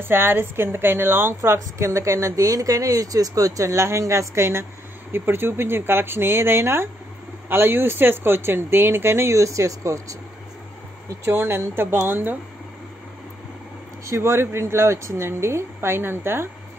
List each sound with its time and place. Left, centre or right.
0.0 s a woman's voice: right
11.2 s a woman's voice: right
14.0 s a woman's voice: right